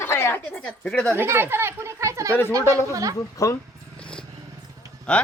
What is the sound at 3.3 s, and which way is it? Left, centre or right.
Speech, left.